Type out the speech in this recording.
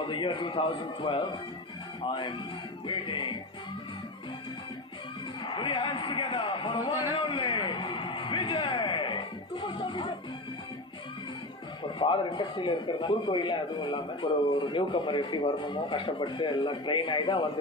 For the year 2012, I'm waiting. Put your hands together for the one and only Vijay. Superstar Vijay. ஒரு father இண்டஸ்ட்ரியில் இருக்கிற குறுக்கு வழியெல்லாம் எதுவும் இல்லாமல் ஒரு நியூ கமர் எப்படி வரணுமோ கஷ்டப்பட்டு எல்லாம் ட்ரெயின் ஆகி தான் வந்து.